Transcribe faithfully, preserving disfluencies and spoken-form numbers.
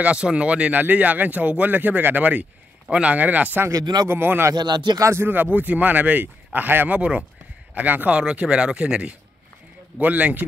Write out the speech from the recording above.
Ga son no na le ya gan chaw golle kebe ga dabari ona ngari na sanke duna go mo na ta ti qarsiru ga buti mana be a haya maboro agan khawro kebe ro kenya di gollen.